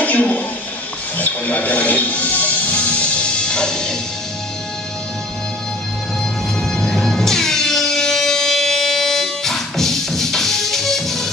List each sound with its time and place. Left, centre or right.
0.0 s a sound: left
1.1 s music: left; by 3.9 s centre
6.6 s music: centre